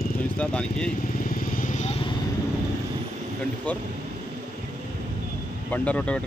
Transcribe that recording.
చూపిస్తా. దానికి 24 బండ రోటోవేటర్.